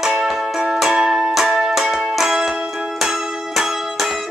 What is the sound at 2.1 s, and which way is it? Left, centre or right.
Music, centre.